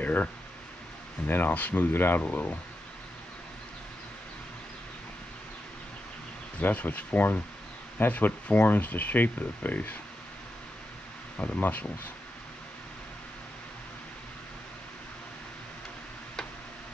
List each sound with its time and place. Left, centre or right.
0.0 s speech: left
2.2 s speech: left
6.6 s speech: left
11.3 s speech: left